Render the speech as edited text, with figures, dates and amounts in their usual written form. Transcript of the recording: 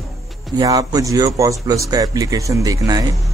यहाँ आपको जियो POS plus का एप्लीकेशन देखना है।